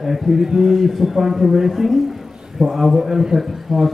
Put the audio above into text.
Activity is for fundraising for our elephant.